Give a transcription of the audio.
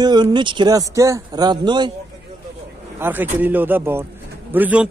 13 краска родной, arqa крыло da bor. 110.